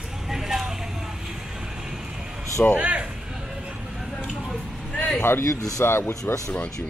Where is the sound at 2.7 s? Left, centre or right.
Right.